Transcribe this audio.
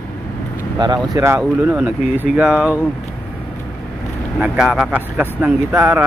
Para akong sira ulo noon, nagsisigaw, nagkakakaskas ng gitara.